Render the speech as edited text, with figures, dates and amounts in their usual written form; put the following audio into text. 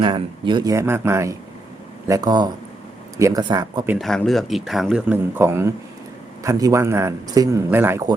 งานเยอะแยะมากมาย และก็ เหรียญกระสาบก็เป็นทางเลือกอีกทางเลือกหนึ่งของ ท่านที่ว่างงาน ซึ่งหลายๆคน